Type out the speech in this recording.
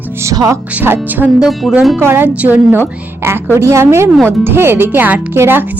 শখ স্বাচ্ছন্দ্য পূরণ করার জন্য অ্যাকোরিয়ামের মধ্যে এদেরকে আটকে রাখছে।